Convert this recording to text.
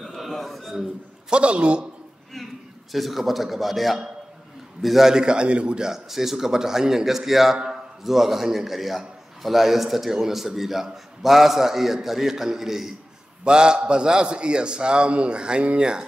Fadallu, sai suka bata gaba ɗaya, bizalika anil huda, sai suka bata hanyar gaskiya zuwa ga hanyar ƙarya. Fala yastati'una sabila, ba sa iya tariqan ilaihi, ba za su iya samun hanya.